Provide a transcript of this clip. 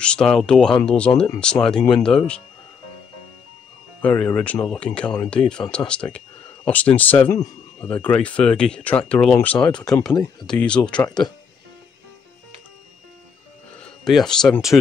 Style door handles on it and sliding windows. Very original looking car indeed, fantastic. Austin 7 with a grey Fergie tractor alongside for company, a diesel tractor. BF 72.